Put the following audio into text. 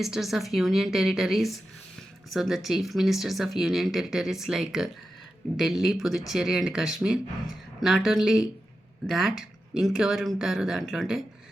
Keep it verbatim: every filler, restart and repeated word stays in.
Ministers of union territories. So the chief ministers of union territories like Delhi, Puducherry and Kashmir. Not only that, ఇంకెవరు ఉంటారు దాంట్లో అంటే?